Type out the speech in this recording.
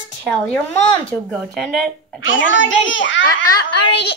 Tell your mom to go to an adventure. I already.